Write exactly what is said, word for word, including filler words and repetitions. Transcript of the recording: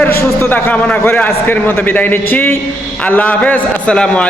সুস্থতা কামনা করে আজকের মতো বিদায় নিচ্ছি। আল্লাহ হাফেজ, আসসালামু।